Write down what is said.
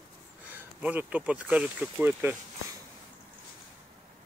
Может, кто подскажет какое-то.